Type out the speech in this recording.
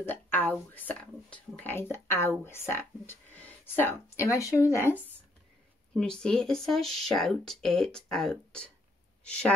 The ow sound, okay, the ow sound. So if I show you this, can you see it? It says shout it out. Shout.